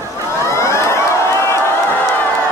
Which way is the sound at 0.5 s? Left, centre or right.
Left.